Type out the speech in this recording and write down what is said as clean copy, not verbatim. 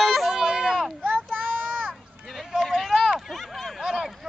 Go, Lena! Go, Kyle! Go, Lena!